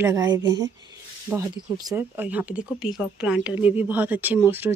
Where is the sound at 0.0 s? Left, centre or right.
Centre.